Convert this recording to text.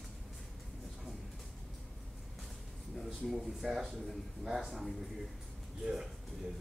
It's coming. You know, it's moving faster than last time you were here. Yeah.